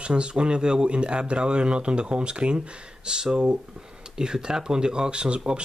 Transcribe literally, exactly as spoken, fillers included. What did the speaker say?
Options only available in the app drawer and not on the home screen. So if you tap on the options option.